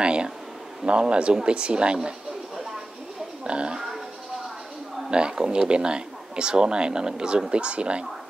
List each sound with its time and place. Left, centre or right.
0.0 s speech: right
3.4 s a sound: right
5.1 s speech: right